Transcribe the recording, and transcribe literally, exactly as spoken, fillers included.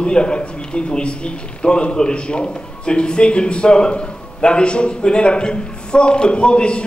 L'activité touristique dans notre région, ce qui fait que nous sommes la région qui connaît la plus forte progression.